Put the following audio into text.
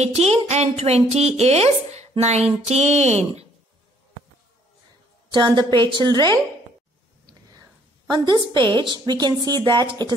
18 and 20 is 19. Turn the page, children. On this page, we can see that it